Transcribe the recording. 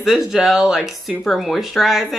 This gel like super moisturizing?